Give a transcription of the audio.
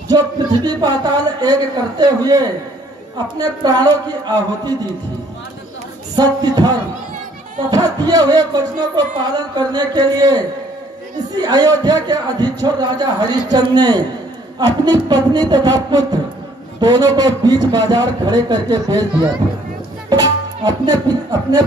जो पृथ्वी पाताल एक करते हुए अपने प्राणों की आहुति दी थी। सत्य धर्म तथा दिए हुए वचनों को पालन करने के लिए इसी अयोध्या के अधीक्षक राजा हरिश्चंद्र ने अपनी पत्नी तथा पुत्र दोनों को बीच बाजार खड़े करके बेच दिया था। अपने।